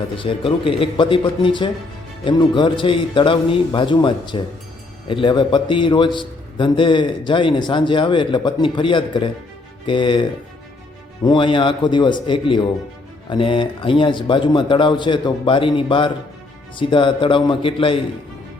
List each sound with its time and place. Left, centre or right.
0.2 s a man's voice: centre